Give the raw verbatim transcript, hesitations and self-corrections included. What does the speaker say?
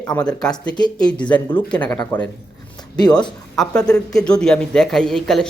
আমাদের কাছ থেকে এই ডিজাইনগুলো কেনাকাটা করেন। ভিউয়ার্স, আপনাদেরকে যদি আমি দেখাই এই কালেকশন।